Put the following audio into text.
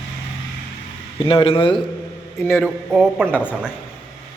പിന്നെ വരുന്നത് ഇനി ഒരു ഓപ്പൺ ടെറസാണേ.